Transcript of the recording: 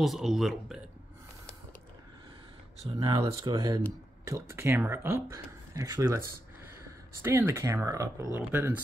A little bit. So now let's go ahead and tilt the camera up. Actually, let's stand the camera up a little bit and